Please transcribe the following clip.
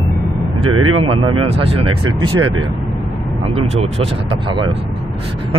이제 내리막 만나면 사실은 엑셀 뛰셔야 돼요. 안 그러면 저 차 갖다 박아요.